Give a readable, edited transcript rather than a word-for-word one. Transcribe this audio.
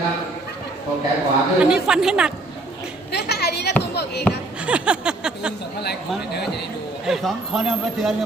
ครับพอแขนขวาขึ้น อันนี้ฟันให้หนัก อันนี้นะตูนบอกเองนะ ตูนส่งอะไรกลุ่มเด้อจะได้ดู ไอ้สองคนนั้นไปเตือน。